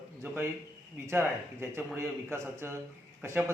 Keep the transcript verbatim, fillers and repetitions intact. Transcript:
जो काही विचार आहे की ज्याच्यामुळे या विकासाचं कशा.